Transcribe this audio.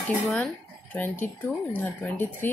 21, 22, 23।